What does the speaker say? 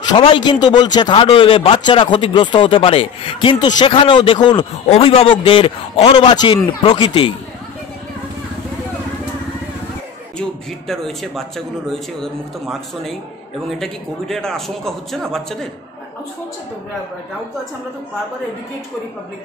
সবাই কিন্তু বলছে থার্ড ওয়েভে বাচ্চারা ক্ষতিগ্রস্ত হতে পারে, কিন্তু সেখানেও দেখুন অভিভাবকদের অর্বাচীন প্রকৃতি। যে ভিড়টা রয়েছে, বাচ্চাগুলো রয়েছে, ওদের মুখে তো মাস্কও নেই, এবং এটা কি কোভিডের একটা আশঙ্কা হচ্ছে না বাচ্চাদের? হচ্ছে তো, ডাউট তো আছে। আমরা তো বারবার এডুকেট করি পাবলিক।